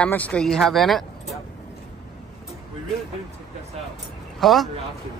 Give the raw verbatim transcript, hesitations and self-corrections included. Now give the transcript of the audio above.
Damage that you have in it? Yep. We really didn't take this out. Huh? Very often.